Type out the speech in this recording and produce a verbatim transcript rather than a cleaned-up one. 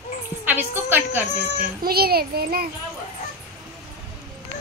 अब इसको कट कर देते हैं। मुझे दे देना।